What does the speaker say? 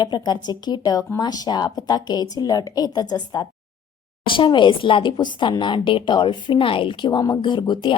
प्रकारचे कीटक, माशा, पताके, चिलट येतच असतात. अशा वेळेस लादी पुसताना डेटॉल, फिनाईल किंवा मग घरगुती.